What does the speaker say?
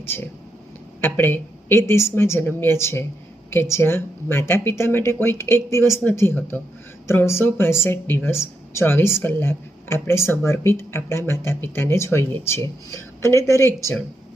છે. આપણે એ દેશમાં જન્મ્યા છે કે જ્યાં માતા પિતા માટે કોઈક એક દિવસ નથી હોતો. 365 દિવસ 24 કલાક આપણે સમર્પિત આપણા માતા પિતાને જ હોઈએ છીએ અને દરેક જણ.